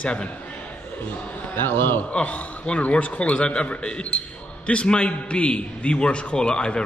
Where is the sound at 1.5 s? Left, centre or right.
Left.